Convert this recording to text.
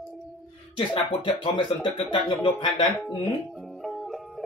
ជាស្ដាប់ពុទ្ធធម្មសន្តិកកាច់ញាប់ញាប់ផែនដែន។